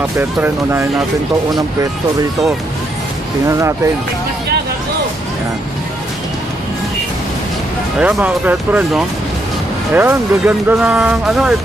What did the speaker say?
Petren, unahin natin to unang pwesto rito. Tingnan natin. Ayan. Ayan mga kapetren, no? Ayan, gaganda ng ano, ito.